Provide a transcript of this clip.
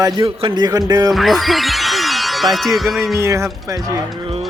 อายุคนดีคนเดิม ป้ายชื่อก็ไม่มีนะครับป้ายชื่อโอ้